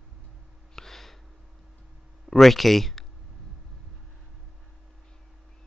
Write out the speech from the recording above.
Ricky.